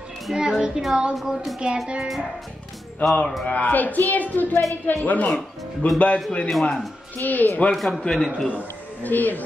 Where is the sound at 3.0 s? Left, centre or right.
Left.